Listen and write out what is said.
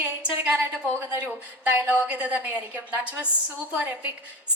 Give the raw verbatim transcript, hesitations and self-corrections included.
ഏറ്റെടുക്കാനായിട്ട് പോകുന്ന ഒരു ഡയലോഗ് ഇത് തന്നെയായിരിക്കും. That was super epic.